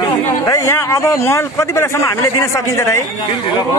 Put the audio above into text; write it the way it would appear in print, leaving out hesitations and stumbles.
दाइ, यहाँ अब मल कति बेलासम्म हामीले दिन सकिन्छ दाइ?